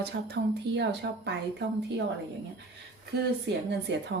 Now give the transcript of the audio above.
ชอบท่องเที่ยวชอบไปท่องเที่ยวอะไรอย่างเงี้ย คือเสียเงินเสียทอง